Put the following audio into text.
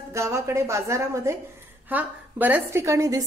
गावाकडे बाजारामध्ये हा बऱ्याच ठिकाणी दिसतो.